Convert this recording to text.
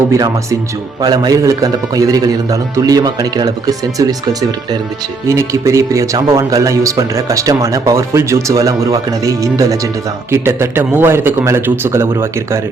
டோபிராமா சிஞ்சு. பல மைல்களுக்கு அந்த பக்கம் எதிரிகள் இருந்தாலும் துல்லியமா கணிக்கிற அளவுக்கு சென்சிட்டிவ் ஸ்கில்ஸ் இவர்கிட்ட இருந்துச்சு. இன்னைக்கு பெரிய பெரிய ஜாம்பவான்கள்லாம் யூஸ் பண்ற கஷ்டமான பவர்ஃபுல் ஜூட்சுவெல்லாம் உருவாக்குனதே இந்த லெஜெண்ட் தான். கிட்டத்தட்ட 3000க்கும் மேல ஜூட்சுக்களை உருவாக்கியிருக்காரு.